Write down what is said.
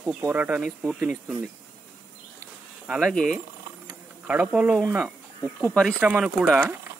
పోరాటాన్ని స్ఫూర్తినిస్తుంది. అలాగే కడపలో ఉన్న ఉక్కు పరిశ్రమను కూడా.